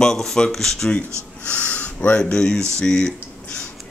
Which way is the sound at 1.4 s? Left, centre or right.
Left.